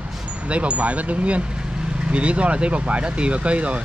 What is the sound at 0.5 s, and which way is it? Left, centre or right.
Speech, right.